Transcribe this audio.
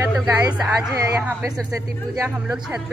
तो गाइस आज है यहाँ पे सरस्वती पूजा, हम लोग छत पे।